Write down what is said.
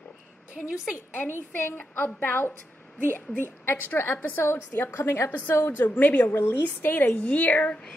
Can you say anything about the extra episodes, the upcoming episodes, or maybe a release date, a year?